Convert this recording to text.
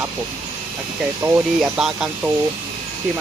ครับผมไก่โตดีอัตราการโต ที่